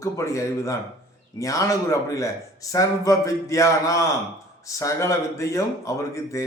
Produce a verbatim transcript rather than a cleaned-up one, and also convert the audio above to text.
படிக்க அறிவு தான். ஞானகுரு அப்படி இல்லை, சர்வ வித்யானாம், சகல வித்தையும் அவருக்கு தெரியும்.